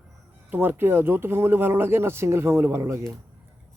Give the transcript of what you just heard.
তোমার কি যৌথ ফ্যামিলি ভালো লাগে না সিঙ্গেল ফ্যামিলি ভালো লাগে?